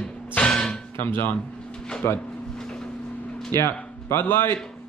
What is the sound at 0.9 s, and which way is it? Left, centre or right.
Speech, left.